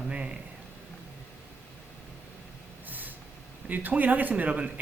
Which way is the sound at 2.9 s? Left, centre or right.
Right.